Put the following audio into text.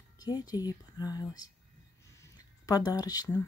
Кети ей понравилось. Подарочным.